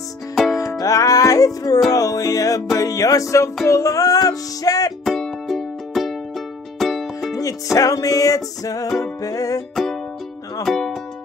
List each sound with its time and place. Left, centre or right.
0.6 s music: left
5.0 s music: centre
7.7 s music: left
10.6 s speech: centre